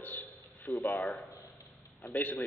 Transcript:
Foobar. I'm basically